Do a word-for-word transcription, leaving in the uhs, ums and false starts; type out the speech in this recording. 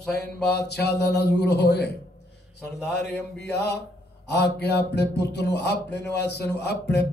हुसैन बादशाह दा नज़ूर होए। सरदार अंबिया आके अपने पुत्र नु, अपने नवासे नु, अपने।